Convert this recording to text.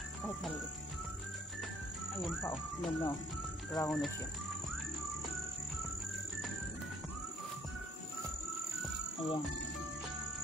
Kahit maliit. Ayun pa oh. No. Brown na siya. Ayan.